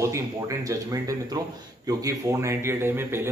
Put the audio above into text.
बहुत ही important judgement है मित्रों, क्योंकि 498A में पहले।